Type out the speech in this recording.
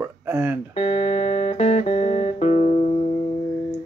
And.